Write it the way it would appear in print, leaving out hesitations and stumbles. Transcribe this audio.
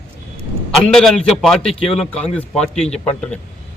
అండగా నిలిచే పార్టీ కేవలం కాంగ్రెస్ పార్టీ అని చెప్పంటున్నాను.